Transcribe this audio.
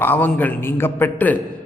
பாவங்கள் நீங்க பெற்று.